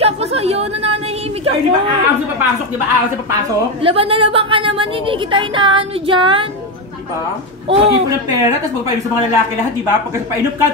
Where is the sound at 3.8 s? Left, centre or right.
Right.